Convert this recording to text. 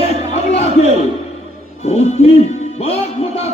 अबला के तो उसकी बात बता।